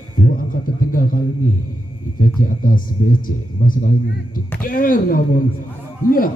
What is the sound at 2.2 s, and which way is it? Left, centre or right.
A man's voice, left.